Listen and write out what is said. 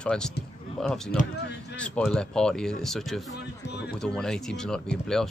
Try and, well, obviously not spoil their party as such. Of we don't want any teams not to be in playoffs.